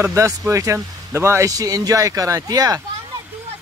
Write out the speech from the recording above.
زبردست پٲٹھۍ دَپان أسۍ چھِ اِنجاے کران، تی یا؟